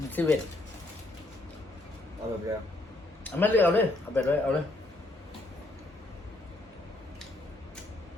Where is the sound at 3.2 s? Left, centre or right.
Centre.